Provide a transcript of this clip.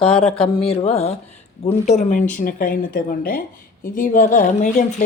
ಖಾರ ಕಮ್ಮಿ ಇರುವ ಗುಂಟೂರು ಮೆಣಸಿನಕಾಯಿನ ತಗೊಂಡೆ. ಇದು ಇವಾಗ ಮೀಡಿಯಮ್.